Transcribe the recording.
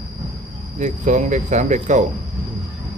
เลข2เลข3เลข9